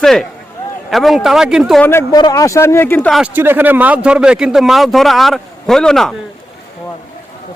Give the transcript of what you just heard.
এবং তারা কিন্তু অনেক বড় আশা নিয়ে কিন্তু আসছিল এখানে মাছ ধরবে, কিন্তু মাছ ধরা আর হইল না।